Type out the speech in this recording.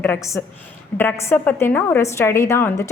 ட்ரக்ஸை பற்றின ஒரு ஸ்டடி தான் வந்துட்டு.